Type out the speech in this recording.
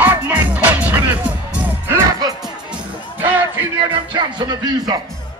Bad man country this. Level. 13 years them cancel my visa.